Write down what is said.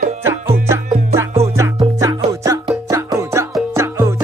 Ca o ca ca o ca ca o ca ca o ca ca o.